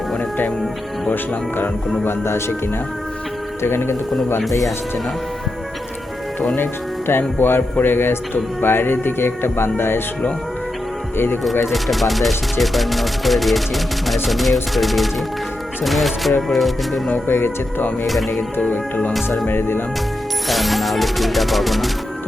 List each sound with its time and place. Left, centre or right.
1.1 s speech: left
2.0 s speech: left
3.6 s speech: left
7.1 s speech: left
11.7 s speech: centre
17.2 s speech: left
18.0 s speech: centre
19.5 s speech: left
20.5 s speech: centre